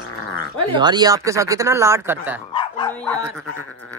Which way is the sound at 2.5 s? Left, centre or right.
Centre.